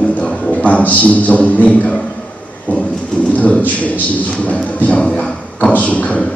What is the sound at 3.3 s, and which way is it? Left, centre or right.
Speech, left.